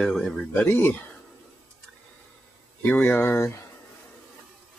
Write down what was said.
Hello everybody. Here we are.